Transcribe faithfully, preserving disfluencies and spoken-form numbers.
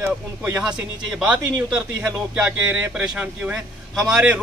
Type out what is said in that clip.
उनको यहाँ से नीचे ये बात ही नहीं उतरती है, लोग क्या कह रहे हैं, परेशान क्यों हैं हमारे।